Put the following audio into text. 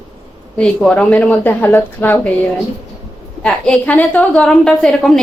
এই গরমের মধ্যে হালত খারাপ হয়ে যাবে। এখানে তো গরমটা সেরকম।